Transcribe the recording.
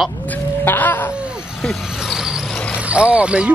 Oh, man, you